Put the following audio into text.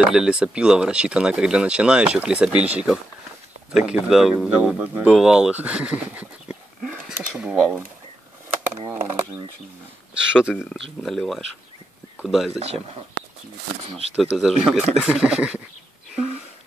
Для лесопилов рассчитана как для начинающих лесопильщиков, так и для бывалых. А что бывалым? Бывалым уже ничего не надо. Что ты наливаешь? Куда и зачем? Я так знаю. Что это за жидкость?